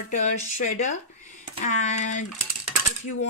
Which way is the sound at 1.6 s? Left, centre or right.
Centre.